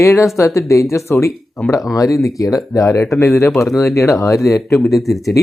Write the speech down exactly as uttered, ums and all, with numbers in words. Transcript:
ഏഴാം സ്ഥാനത്ത് danger Sony നമ്മുടെ ആര്യ നിൽക്കുകയാണ്. ലാലേട്ടനെതിരെ പറഞ്ഞു തന്നെയാണ് ആര്യന് ഏറ്റവും വലിയ തിരിച്ചടി.